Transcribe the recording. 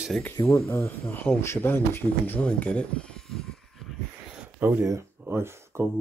You want a whole shebang if you can try and get it. Oh dear, I've gone.